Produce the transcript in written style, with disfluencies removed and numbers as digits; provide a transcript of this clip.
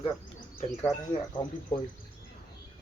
PAN card hang account pi poi.